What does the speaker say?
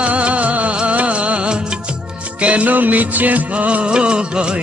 কেন মিছে হয়?